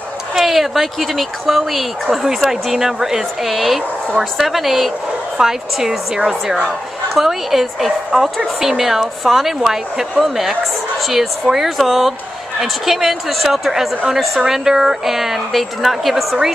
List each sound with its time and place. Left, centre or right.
0.3 s speech: centre